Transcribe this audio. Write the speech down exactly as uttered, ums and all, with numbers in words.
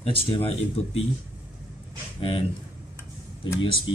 H D M I input B, and the U S B.